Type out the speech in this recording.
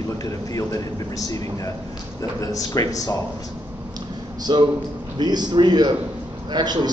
Looked at a field that had been receiving the scraped solids. So these three, actually.